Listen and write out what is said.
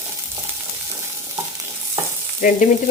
2 minute.